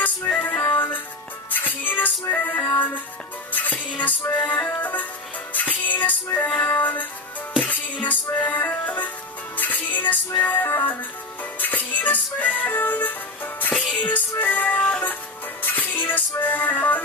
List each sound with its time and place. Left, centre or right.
0.4 s music: left